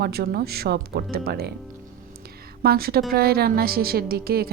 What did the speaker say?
জন্য সব করতে পারে। মাংসটা প্রায় রান্না শেষের দিকে।